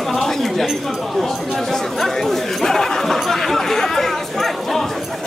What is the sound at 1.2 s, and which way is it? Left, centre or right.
Chatter, centre.